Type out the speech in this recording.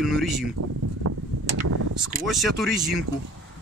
Резинку. Сквозь эту резинку.